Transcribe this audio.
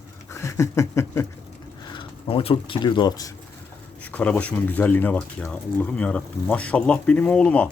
Ama çok kirli bir dolapçı. Şu karabaşımın güzelliğine bak ya. Allah'ım ya Rabbim. Maşallah benim oğluma.